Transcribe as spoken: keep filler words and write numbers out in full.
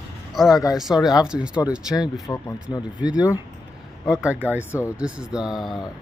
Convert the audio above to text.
Alright guys, sorry, I have to install the chain before continue the video. Okay guys, so this is the